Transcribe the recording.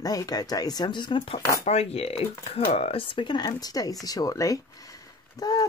There you go, Daisy. I'm just going to pop that by you because we're going to empty Daisy shortly. Da,